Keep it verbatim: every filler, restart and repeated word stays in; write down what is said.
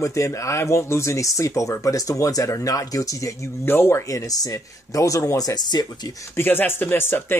With them, I won't lose any sleep over it. But it's the ones that are not guilty that you know are innocent. Those are the ones that sit with you, because that's the messed up thing.